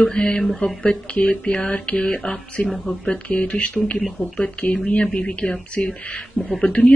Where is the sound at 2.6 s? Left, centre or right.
Left.